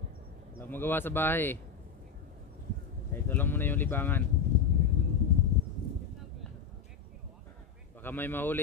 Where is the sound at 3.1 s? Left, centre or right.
Centre.